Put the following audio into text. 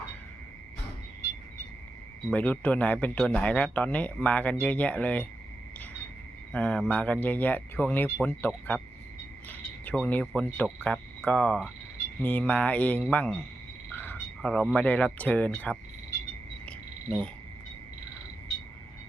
ไม่รู้ตัวไหนเป็นตัวไหนแล้ว ตอนนี้มากันเยอะแยะเลย มากันเยอะแยะ ช่วงนี้ฝนตกครับ ช่วงนี้ฝนตกครับ ก็มีมาเองบ้าง เราไม่ได้รับเชิญครับ นี่